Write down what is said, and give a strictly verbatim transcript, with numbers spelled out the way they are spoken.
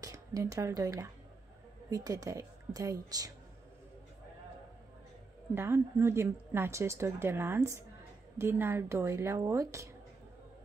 Dintre al doilea. Uite de, de aici. Da? Nu din acest ochi de lanț, din al doilea ochi.